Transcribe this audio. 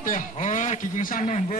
Te ho, kigingsa nom vo.